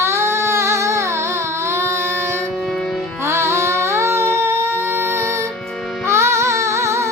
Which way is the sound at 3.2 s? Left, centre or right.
Right.